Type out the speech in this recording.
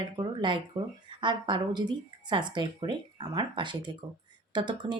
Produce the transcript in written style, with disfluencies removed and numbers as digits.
করো, লাইক করো, আর পারো যদি সাবস্ক্রাইব করে আমার পাশে থেকো। ততক্ষণে।